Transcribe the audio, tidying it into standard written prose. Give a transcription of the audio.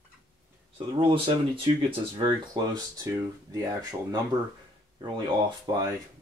So the rule of 72 gets us very close to the actual number. You're only off by